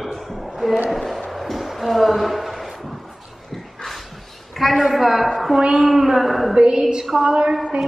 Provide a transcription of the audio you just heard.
Yeah. Kind of a cream beige color thing.